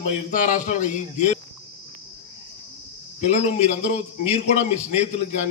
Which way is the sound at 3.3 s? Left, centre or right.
Left.